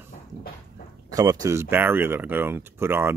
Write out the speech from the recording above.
Come up to this barrier that I'm going to put on.